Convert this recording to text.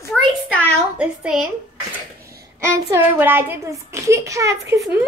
Freestyle this thing. And so what I did was Kit Kats, because